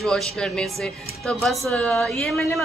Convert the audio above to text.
Wash करने से। तो बस ये मैंने।